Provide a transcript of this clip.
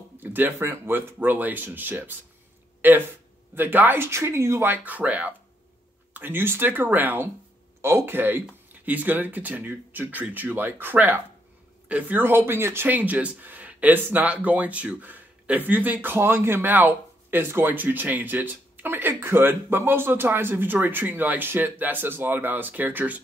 Different with relationships. If the guy's treating you like crap and you stick around, okay, he's going to continue to treat you like crap. If you're hoping it changes, it's not going to. If you think calling him out is going to change it, I mean, it could, but most of the times if he's already treating you like shit, that says a lot about his characters.